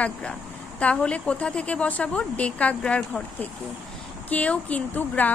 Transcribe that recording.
ডেকাগ্রা। তাহলে কোথা থেকে বসাবো? ডেকাগ্রার ঘর থেকে। কেউ কিন্তু গ্রাম।